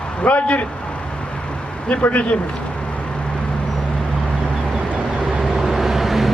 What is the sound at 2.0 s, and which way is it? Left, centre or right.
Speech, left.